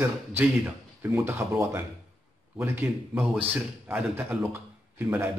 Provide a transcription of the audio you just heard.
جيدة في المنتخب الوطني، ولكن ما هو سر عدم تألق في الملاعب؟